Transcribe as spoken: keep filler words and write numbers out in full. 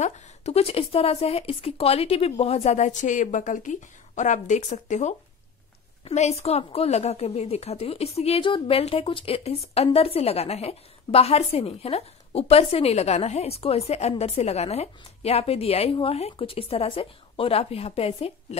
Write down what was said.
तो कुछ इस तरह से है। इसकी क्वालिटी भी बहुत ज्यादा अच्छी है ये बकल की, और आप देख सकते हो। मैं इसको आपको लगा के भी दिखाती हूँ। इस ये जो बेल्ट है कुछ इस अंदर से लगाना है, बाहर से नहीं, है ना, ऊपर से नहीं लगाना है, इसको ऐसे अंदर से लगाना है। यहाँ पे दिया ही हुआ है कुछ इस तरह से, और आप यहाँ पे ऐसे।